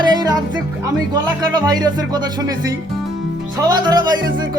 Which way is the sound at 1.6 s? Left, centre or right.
Centre.